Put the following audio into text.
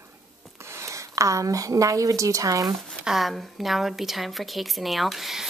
Now you would do time. Now would be time for cakes and ale.